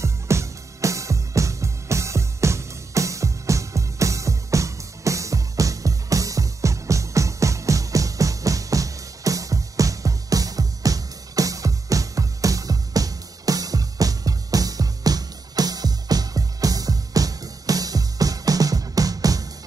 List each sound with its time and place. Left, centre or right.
0.0 s music: right